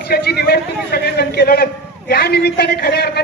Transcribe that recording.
पक्षाची निवड तुम्ही सगळेजण केलेलं, या निमित्ताने खऱ्या अर्थाने.